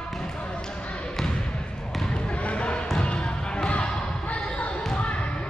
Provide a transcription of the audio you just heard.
No, that's not you are.